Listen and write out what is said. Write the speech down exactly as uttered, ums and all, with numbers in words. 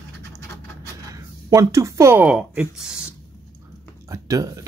One, two, four. It's a dud.